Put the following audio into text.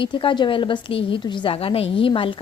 इथे का जेवायला बसली? ही तुझी जागा नाही, ही मालका.